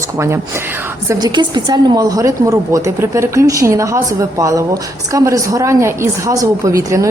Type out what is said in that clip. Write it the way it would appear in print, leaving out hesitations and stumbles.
Завдяки спеціальному алгоритму роботи при переключенні на газове паливо з камери згорання із газово-повітряної.